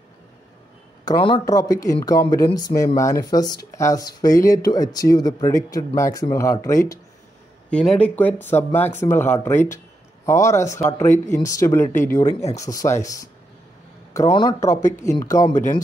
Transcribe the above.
Chronotropic incompetence may manifest as failure to achieve the predicted maximal heart rate, inadequate submaximal heart rate, or as heart rate instability during exercise. Chronotropic incompetence